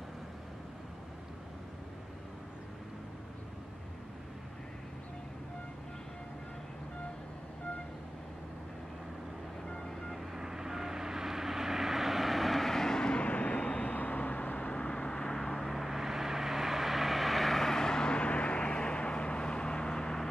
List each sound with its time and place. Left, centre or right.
9.7 s vehicle: centre
10.3 s vehicle: centre
13.2 s vehicle: left; by 15.6 s centre
15.6 s vehicle: centre